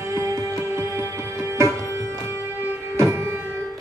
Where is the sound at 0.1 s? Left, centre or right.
Right.